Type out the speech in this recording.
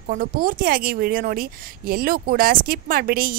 ಪೂರ್ತಿಯಾಗಿ ವಿಡಿಯೋ ನೋಡಿ, ಎಲ್ಲೂ ಕೂಡ ಸ್ಕಿಪ್ ಮಾಡಬೇಡಿ.